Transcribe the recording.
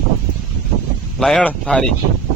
લાયડ થારી.